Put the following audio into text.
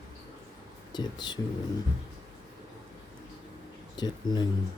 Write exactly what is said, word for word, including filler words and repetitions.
เจ็ดศูนย์ เจ็ดหนึ่ง